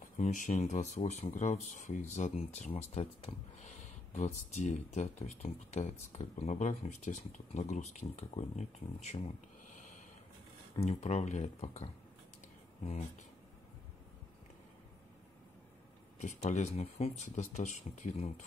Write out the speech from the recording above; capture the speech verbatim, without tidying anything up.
В помещении двадцать восемь градусов и задан на термостате там двадцать девять, да, то есть он пытается как бы набрать, но, естественно, тут нагрузки никакой нету, ничем он не управляет пока. Вот. То есть полезная функция достаточно. Вот видно, вот.